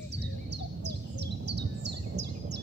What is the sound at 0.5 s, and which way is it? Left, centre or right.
Bird, right.